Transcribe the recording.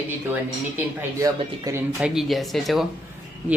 દીધું અને નીતિનભાઈ દીવાબત્તી કરીને ભાગી જશે. જો.